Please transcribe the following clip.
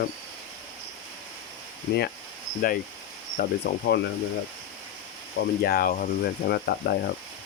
เนี่ยได้ตัดเป็นสองท่อนนะครับ เพราะมันยาวครับเพื่อนๆสามารถตัดได้ครับ